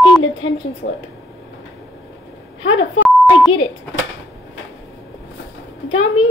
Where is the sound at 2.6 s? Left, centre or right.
Left.